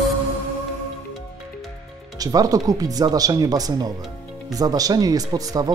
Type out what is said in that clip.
Czy warto kupić zadaszenie basenowe? Zadaszenie jest podstawową.